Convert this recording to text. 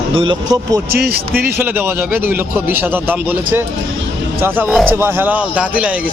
2,25,000-30 হলে দেওয়া যাবে। 2,20,000 দাম বলেছে। চাচা বলছে বা হেলাল দাঁতি লাগে গেছে।